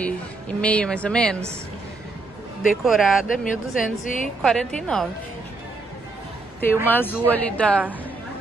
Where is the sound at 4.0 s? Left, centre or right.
Left.